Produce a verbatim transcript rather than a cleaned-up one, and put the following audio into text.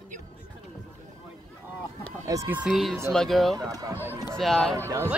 As you can see, this is my girl. Say hi.